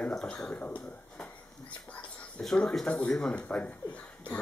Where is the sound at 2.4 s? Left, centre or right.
Centre.